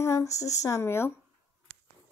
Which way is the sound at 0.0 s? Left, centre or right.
Left.